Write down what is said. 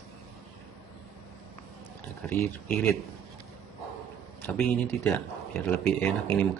Agar irit. Tapi ini tidak, biar lebih enak ini.